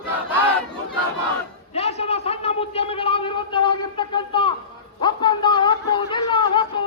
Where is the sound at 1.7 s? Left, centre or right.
Centre.